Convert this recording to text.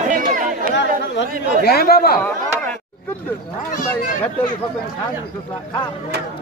جئي بابا.